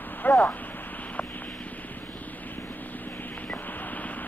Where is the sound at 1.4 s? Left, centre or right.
Centre.